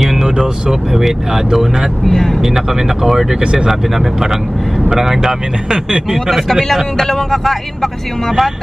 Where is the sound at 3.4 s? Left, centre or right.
Right.